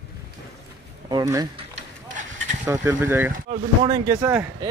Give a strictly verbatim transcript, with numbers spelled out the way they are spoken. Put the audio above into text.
और मैं होटल पे जाएगा। गुड मॉर्निंग, कैसा है?